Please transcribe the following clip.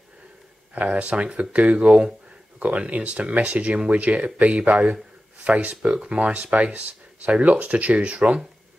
Something for Google. We've got an instant messaging widget, Bebo, Facebook, MySpace. So lots to choose from.